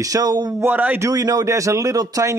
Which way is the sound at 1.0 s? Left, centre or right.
Right.